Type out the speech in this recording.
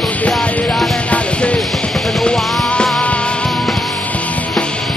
Ira.